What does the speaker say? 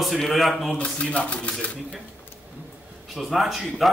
Se vjerojatno odnosi i na poduzetnike, što znači da